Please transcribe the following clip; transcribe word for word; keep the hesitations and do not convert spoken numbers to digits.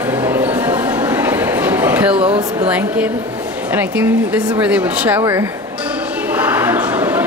Pillows, blanket, and I think this is where they would shower.